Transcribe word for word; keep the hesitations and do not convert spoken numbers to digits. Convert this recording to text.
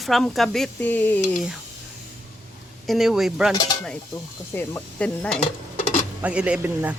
From Cavite. Anyway, brunch na ito. Kasi mag ten na eh. Mag eleven na.